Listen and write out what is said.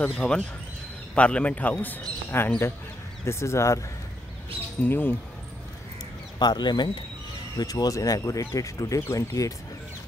Bhavan, Parliament House, and this is our new parliament which was inaugurated today, 28th.